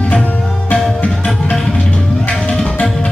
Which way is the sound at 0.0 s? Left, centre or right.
Left.